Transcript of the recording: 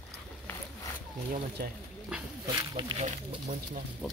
ខ្ញុំមិនចេះបើមិនឆ្នះ។